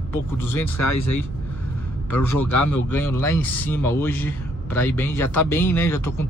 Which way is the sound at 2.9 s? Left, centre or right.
Centre.